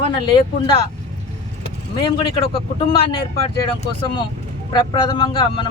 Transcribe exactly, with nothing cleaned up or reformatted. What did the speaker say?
లేకుండా మేము కూడా ఇక్కడ ఒక కుటుంబాన్ని ఏర్పాటు చేయడం కోసము ప్రప్రథమంగా మనం.